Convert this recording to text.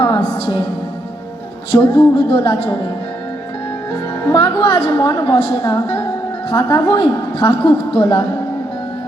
আসছেন চতুর্দোলা চড়ে। মাগো আজ মন বসে না, খাতা বই থাকুক তোলা।